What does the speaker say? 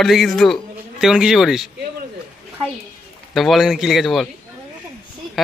দেখি তো, তুই এখন কিছু করিস? তো বল, এখানে কি লেখা আছে বল।